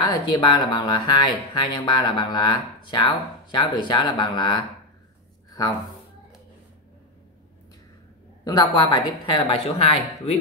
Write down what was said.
Là chia 3 là bằng là 2, 2 nhân 3 là bằng là 6, 6 trừ 6 là bằng là 0. Chúng ta qua bài tiếp theo là bài số 2, viết.